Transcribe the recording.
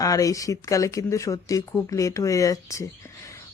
আর এই শীতকালে কিন্তু সত্যি খুব লেট হয়ে যাচ্ছে।